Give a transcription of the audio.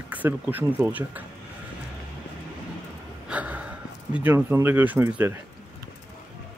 Kısa bir koşumuz olacak. Videonun sonunda görüşmek üzere.